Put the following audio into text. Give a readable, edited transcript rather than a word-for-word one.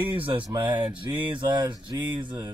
Jesus, man. Jesus, Jesus.